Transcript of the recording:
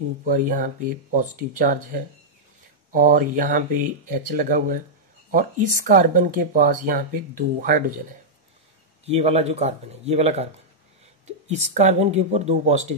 ऊपर यहाँ पे पॉजिटिव चार्ज है और यहाँ पे H लगा हुआ है और इस कार्बन के पास यहाँ पे दो हाइड्रोजन है। ये वाला जो कार्बन है, ये वाला कार्बन, तो इस कार्बन के ऊपर दो पॉजिटिव।